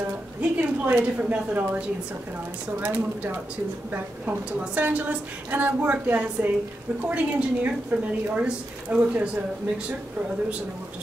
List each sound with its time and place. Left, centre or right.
0.4 s a woman's voice: right
3.9 s a woman's voice: right